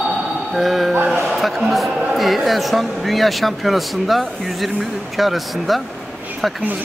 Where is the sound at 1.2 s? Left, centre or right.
Centre.